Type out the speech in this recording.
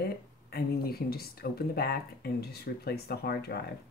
I mean, you can just open the back and just replace the hard drive.